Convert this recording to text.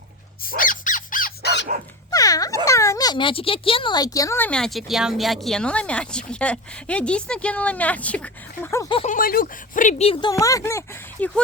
Та, м'ячик я кинула і кинула м'ячик. Я кинула м'ячик. Я дійсно кинула м'ячик. Малюк прибіг до мене і хоче.